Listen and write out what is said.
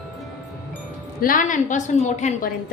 लहानांपासून मोठ्यांपर्यंत.